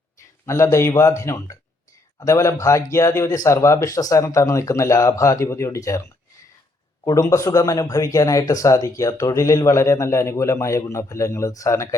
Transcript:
നല്ല ദൈവാധീനമുണ്ട്. അതേപോലെ ഭാഗ്യാധിപതി സർവാഭിഷ്ട സ്ഥാനത്താണ് നിൽക്കുന്ന, ലാഭാധിപതിയോട് ചേർന്ന്. കുടുംബസുഖം അനുഭവിക്കാനായിട്ട് സാധിക്കുക. തൊഴിലിൽ വളരെ നല്ല അനുകൂലമായ ഗുണഫലങ്ങൾ, സ്ഥാനക്കയറ്റം.